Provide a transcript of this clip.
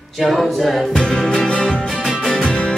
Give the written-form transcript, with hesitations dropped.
Josephine.